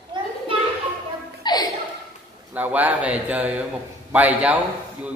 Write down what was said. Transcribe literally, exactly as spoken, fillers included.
Lâu quá về chơi một bầy cháu vui.